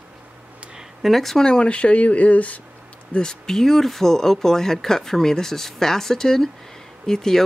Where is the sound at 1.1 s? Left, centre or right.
Centre.